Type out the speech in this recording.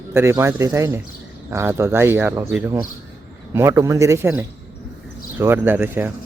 30-35 થાય ને. હા, તો જઈએ. હાલો, બીજું હું, મોટું મંદિર છે ને, જોરદાર છે.